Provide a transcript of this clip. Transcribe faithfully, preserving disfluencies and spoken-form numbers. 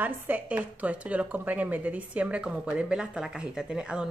Esto, esto yo los compré en el mes de diciembre, como pueden ver, hasta la cajita tiene adorno.